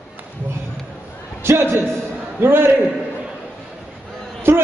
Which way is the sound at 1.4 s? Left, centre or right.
Right.